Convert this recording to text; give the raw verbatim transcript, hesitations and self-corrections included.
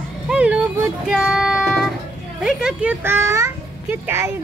Hello, Budka. Ay, ka-cute ah. Cute kaayo.